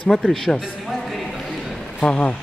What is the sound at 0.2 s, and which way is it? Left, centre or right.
Speech, centre.